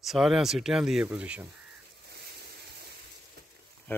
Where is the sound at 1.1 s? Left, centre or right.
Right.